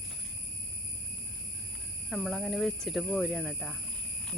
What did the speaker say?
നമ്മളങ്ങനെ വെച്ചിട്ട് പോരുകയാണ് കേട്ടോ.